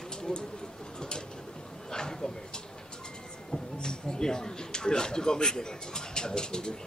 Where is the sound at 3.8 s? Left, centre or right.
Left.